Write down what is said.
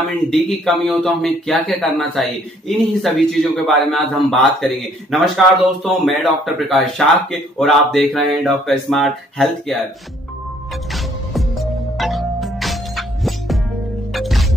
Vitamin D की कमी हो तो हमें क्या क्या करना चाहिए, इन्हीं सभी चीजों के बारे में आज हम बात करेंगे। नमस्कार दोस्तों, मैं डॉक्टर प्रकाश शाक्य और आप देख रहे हैं doctor smart health care.